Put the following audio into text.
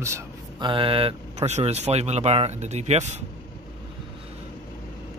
Pressure is 5 millibar in the DPF.